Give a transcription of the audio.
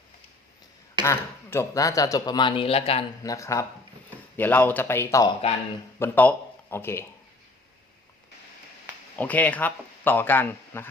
อ่ะ จบน่าจะจบประมาณนี้แล้วกันนะครับ เดี๋ยวเราจะไปต่อกันบนโต๊ะ โอเค โอเคครับ ต่อกันนะ